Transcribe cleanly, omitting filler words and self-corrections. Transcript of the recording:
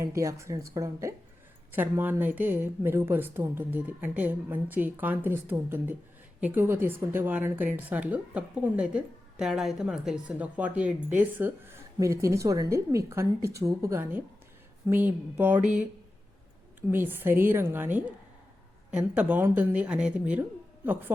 Anti oxidants కూడా ఉంటాయి. చర్మాన్ని అయితే మెరుగుపరుస్తూ ఉంటుంది ఇది, అంటే మంచి కాంతినిస్తూ ఉంటుంది. ఎక్కువగా తీసుకుంటే వారానికి 2 సార్లు తప్పకుండా అయితే తేడా అయితే మనకు తెలుస్తుంది. ఒక 48 డేస్ మీరు తిని చూడండి, మీ కంటి చూపు కానీ మీ బాడీ మీ శరీరం కానీ ఎంత బాగుంటుంది అనేది మీరు ఒక